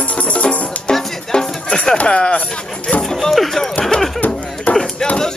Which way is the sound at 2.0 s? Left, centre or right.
Left.